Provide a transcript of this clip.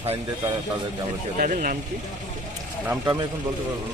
Fine দিয়ে তাদেরকে আমরা ছেড়ে তাদের নাম কি? নামটা আমি এখন বলতে পারবো না।